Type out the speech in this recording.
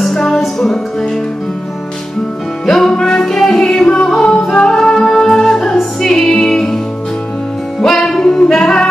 Skies were clear, no bird came over the sea. When